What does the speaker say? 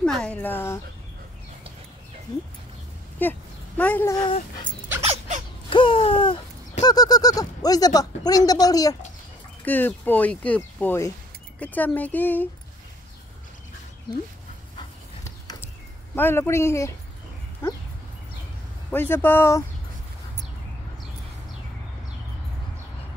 Milo. Here, Milo. Go. Go, go, go, go, go. Where's the ball? Bring the ball here. Good boy, good boy. Good job, Maggie. Milo, bring it here. Huh? Where's the ball?